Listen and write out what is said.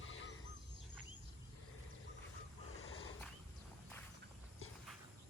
(no speech)